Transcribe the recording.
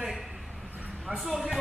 Masuk je.